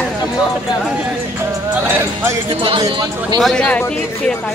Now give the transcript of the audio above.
ไม่ได้พี่เคลียร์ไป